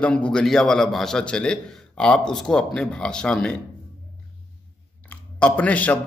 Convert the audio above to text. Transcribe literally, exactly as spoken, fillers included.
एकदम गुगलिया वाला भाषा चले, आप उसको अपने भाषा में अपने शब्द।